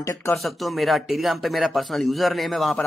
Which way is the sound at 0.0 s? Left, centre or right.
Left.